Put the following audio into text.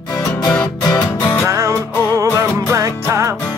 Plowing over blacktop.